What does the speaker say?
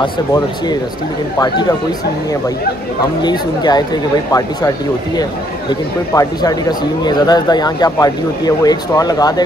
आज से बहुत अच्छी है यूनिवर्सिटी, लेकिन पार्टी का कोई सीन नहीं है भाई। हम यही सुन के आए थे कि भाई पार्टी शार्टी होती है, लेकिन कोई पार्टी शार्टी का सीन नहीं है। ज़्यादा से ज़्यादा यहाँ क्या पार्टी होती है, वो एक स्टॉल लगा देगा।